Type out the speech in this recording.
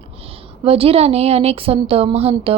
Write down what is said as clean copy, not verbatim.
वजिराने अनेक संत, महंत.